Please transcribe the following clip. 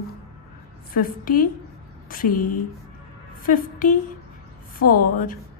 53, 54.